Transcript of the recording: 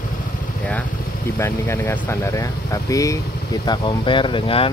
Ya, dibandingkan dengan standarnya, tapi kita compare dengan